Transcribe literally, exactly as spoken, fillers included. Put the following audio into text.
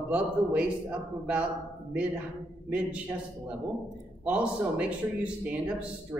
Above the waist, up about mid, mid chest level. Also, make sure you stand up straight.